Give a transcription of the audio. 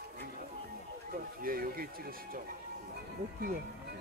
뒤에 여기 찍으시죠? 요 뒤에.